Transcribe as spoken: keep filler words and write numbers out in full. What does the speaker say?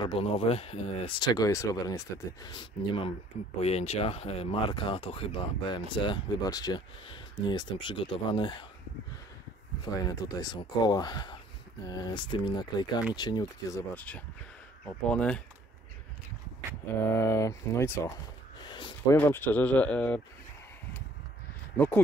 Karbonowy. Z czego jest rower, niestety nie mam pojęcia. Marka to chyba B M C. Wybaczcie, nie jestem przygotowany. Fajne tutaj są koła z tymi naklejkami cieniutkie, zobaczcie. Opony. No i co? Powiem Wam szczerze, że no